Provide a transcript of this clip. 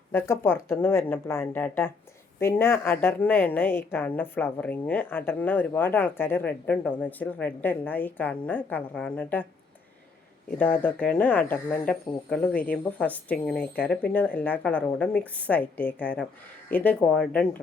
ഇതൊക്കെ പുറത്തുനിന്ന് വരുന്ന പ്ലാന്റാട്ടാ. പിന്നെ അടർണയാണ് ഈ കാണുന്ന ഫ്ലവറിങ്. അടർണ ഒരുപാട് ആൾക്കാർ റെഡ് ഉണ്ടോയെന്ന് വെച്ചാൽ റെഡ് അല്ല, ഈ കാണുന്ന കളറാണ് കേട്ടോ. അതൊക്കെയാണ് അടർണന്റെ പൂക്കൾ. വരുമ്പോൾ ഫസ്റ്റ് ഇങ്ങനെയൊക്കെ, പിന്നെ എല്ലാ കളറും കൂടെ മിക്സ് ആയിട്ടേക്കാരം. ഇത് ഗോൾഡൻ.